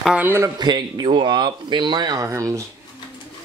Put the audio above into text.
I'm gonna pick you up in my arms.